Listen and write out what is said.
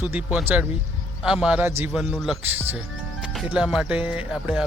સુધી પહોંચાડવી આ મારા જીવનનું લક્ષ્ય છે. એટલા માટે આપણે આ.